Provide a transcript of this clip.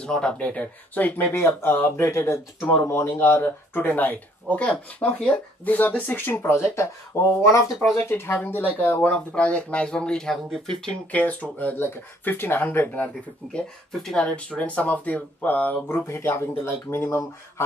Not updated, so it may be updated tomorrow morning or today night. Okay, now here these are the 16 project. One of the project it having the like one of the project maximum it having the 15K to like 1500, not the 15K, 1500 students. Some of the group it having the like minimum.